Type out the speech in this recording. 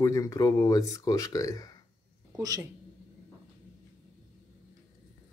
Будем пробовать с кошкой. Кушай.